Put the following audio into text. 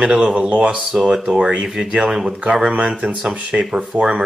Middle of a lawsuit, or if you're dealing with government in some shape or form, or